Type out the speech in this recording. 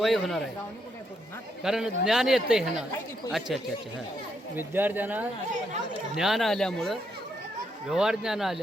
होणार आहे, कारण ज्ञान येतं ह्यांना. अच्छा अच्छा अच्छा हां. विद्यार्थ्यांना ज्ञान आल्यामुळं, व्यवहार ज्ञान आल्या.